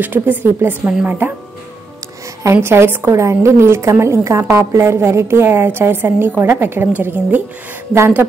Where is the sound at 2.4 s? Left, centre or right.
Right.